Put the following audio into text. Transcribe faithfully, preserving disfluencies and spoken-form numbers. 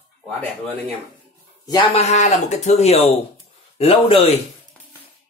Quá đẹp luôn anh em ạ. Yamaha là một cái thương hiệu lâu đời.